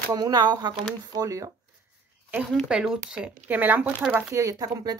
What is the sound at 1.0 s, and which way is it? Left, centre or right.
Speech, right.